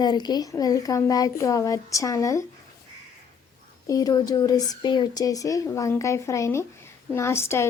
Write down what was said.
అందరికీ welcome back to our channel. ఈరోజు recipe వచ్చేసి వంకాయ ఫ్రైని నా స్టైల్.